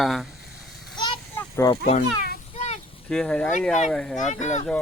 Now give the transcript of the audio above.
તો પણ ખેર હાલી આવે છે એટલે જો.